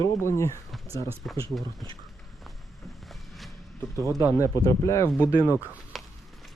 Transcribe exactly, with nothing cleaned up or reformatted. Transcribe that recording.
Зроблені. От зараз покажу вороночку. Тобто вода не потрапляє в будинок.